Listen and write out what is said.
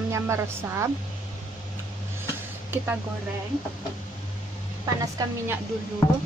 Meresap, kita goreng. Panaskan minyak dulu.